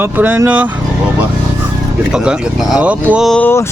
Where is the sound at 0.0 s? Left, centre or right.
Right.